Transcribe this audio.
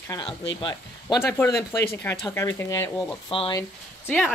Kind of ugly, but once I put it in place and kind of tuck everything in, it will look fine. So yeah,